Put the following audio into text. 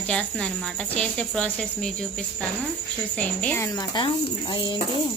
చేస్తున్నాను అనమాట. చేసే ప్రాసెస్ మీకు చూపిస్తాను, చూసేయండి అనమాట. ఏంటి?